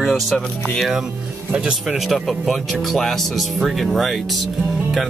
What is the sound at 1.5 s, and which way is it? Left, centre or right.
Speech, right.